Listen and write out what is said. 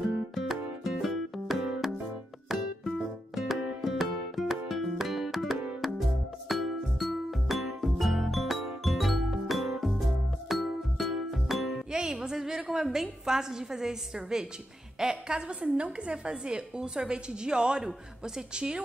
E aí, vocês viram como é bem fácil de fazer esse sorvete? Caso você não quiser fazer o sorvete de Oreo, você tira o